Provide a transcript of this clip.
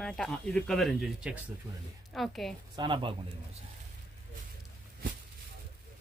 ఇది colour range, ఇది checks చూడండి. ఓకే, చాలా బాగుండేది.